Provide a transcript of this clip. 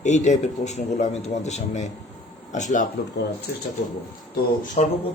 এই টাইপের প্রশ্নগুলো আমি তোমাদের সামনে আসলে আপলোড করার চেষ্টা করব। তো সর্বপ্রথম।